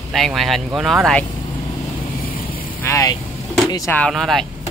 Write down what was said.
Đây ngoại hình của nó đây. Đây, phía sau nó đây.